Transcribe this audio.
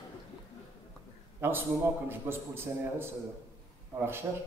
Là, en ce moment, comme je bosse pour le CNRS dans la recherche,